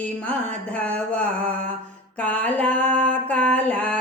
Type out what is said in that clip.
ಮಾಧವ ಕಾಲ ಕಾಲ.